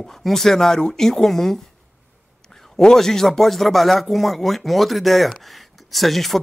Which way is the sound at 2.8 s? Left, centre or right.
Centre.